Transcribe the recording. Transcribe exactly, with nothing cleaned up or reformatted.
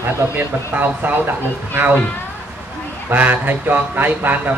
ហើយបើមានបន្តោងសោដាក់លើខ្នើយបាទហើយចងដៃបានតែ។